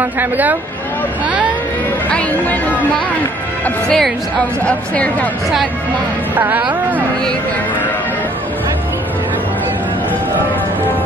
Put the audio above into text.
Long time ago? I went with Mom upstairs. I was upstairs outside with Mom. Oh. We ate there.